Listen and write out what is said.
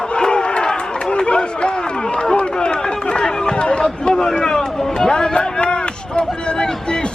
Özkan. Yeniden vuruş. Top ileri gitti.